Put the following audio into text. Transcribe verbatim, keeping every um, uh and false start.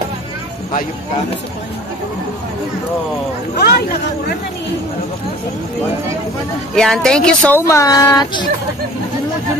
Hayop ka. Ay, nakauran na ni. Yan, thank you so much.